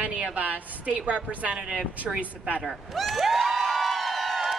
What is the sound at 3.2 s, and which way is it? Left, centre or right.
Music, centre.